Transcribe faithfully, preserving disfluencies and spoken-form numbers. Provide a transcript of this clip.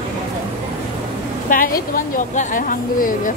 But I eat one yogurt, I hungry already.